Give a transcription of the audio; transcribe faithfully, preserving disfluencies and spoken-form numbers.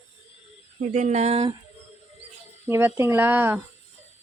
இது என்ன? இங்கே பார்த்தீங்களா?